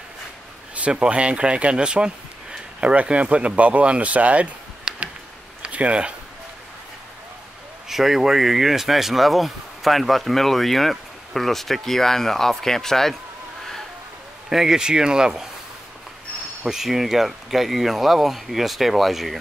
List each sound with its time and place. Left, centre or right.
0.7 s speech: right
7.9 s speech: centre
14.5 s speech: centre
16.6 s speech: centre